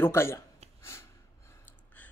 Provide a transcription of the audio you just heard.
Rukaya.